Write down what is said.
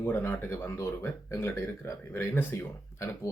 உங்களோட நாட்டுக்கு வந்த ஒருவர் எங்கள்கிட்ட இருக்கிறார், இவரை என்ன செய்யணும், அனுப்புவோம்.